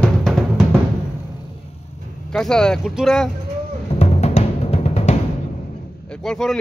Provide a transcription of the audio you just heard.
Casa de la Cultura, el cual fueron